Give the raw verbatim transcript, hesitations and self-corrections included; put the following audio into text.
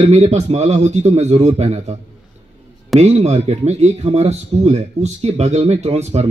अगर मेरे पास माला होती तो मैं ज़रूर पहनाता। मेन मार्केट में एक हमारा स्कूल है, उसके बगल में ट्रांसफार्मर।